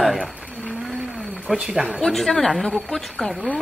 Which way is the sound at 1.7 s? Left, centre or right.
Right.